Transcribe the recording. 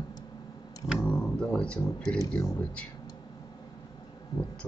Давайте мы перейдем в эти. Вот.